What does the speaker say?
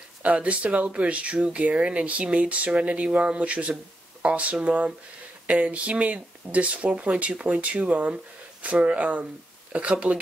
This developer is Drew Garren, and he made Serenity ROM, which was an awesome ROM, and he made this 4.2.2 ROM for a couple of